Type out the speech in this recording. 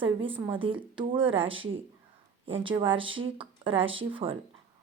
26मधील तूळ राशी यांचे वार्षिक राशीफल.